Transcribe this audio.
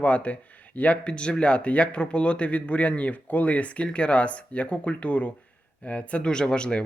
Як підживляти, як прополоти від бур'янів, коли, скільки раз, яку культуру. Це дуже важливо.